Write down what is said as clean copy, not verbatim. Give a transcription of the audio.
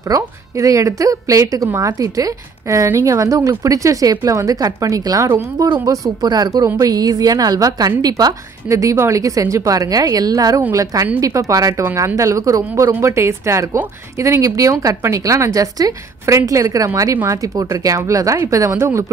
அப்புறம் இதை எடுத்து பிளேட்டுக்கு மாற்றிட்டு நீங்கள் வந்து உங்களுக்கு பிடிச்ச ஷேப்பில் வந்து கட் பண்ணிக்கலாம். ரொம்ப ரொம்ப சூப்பராக இருக்கும். ரொம்ப ஈஸியான அல்வா. கண்டிப்பாக இந்த தீபாவளிக்கு செஞ்சு பாருங்கள். எல்லாரும் உங்களை கண்டிப்பாக பாராட்டுவாங்க. அந்த அளவுக்கு ரொம்ப ரொம்ப டேஸ்ட்டாக இருக்கும். இதை நீங்கள் இப்படியேவும் கட் பண்ணிக்கலாம். நான் ஜஸ்ட்டு ஃப்ரண்ட்டில் இருக்கிற மாதிரி மாற்றி போட்டிருக்கேன், அவ்வளோதான். இப்போ இதை வந்து உங்களுக்கு